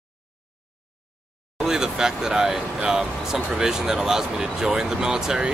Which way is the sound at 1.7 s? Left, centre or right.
Centre.